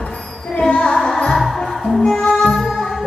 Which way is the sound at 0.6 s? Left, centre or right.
Left.